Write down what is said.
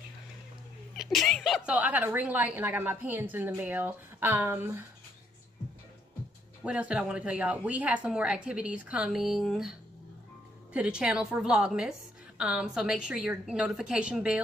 So I got a ring light and I got my pens in the mail. What else did I want to tell y'all? We have some more activities coming to the channel for Vlogmas. So make sure your notification bell.